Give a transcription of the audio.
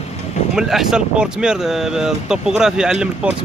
ومن الأحسن ال porte-mire ال topographe يعلم ال porte.